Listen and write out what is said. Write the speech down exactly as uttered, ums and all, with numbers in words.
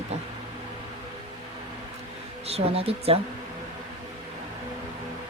시원하겠죠?